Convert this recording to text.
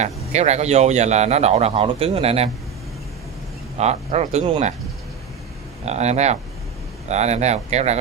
Kéo ra có vô bây giờ là nó độ đồng hồ nó cứng rồi nè anh em. Đó, rất là cứng luôn nè. Đó, anh em thấy không? Đó, anh em thấy không? Kéo ra.